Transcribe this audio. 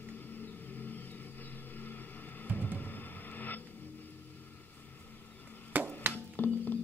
(no speech)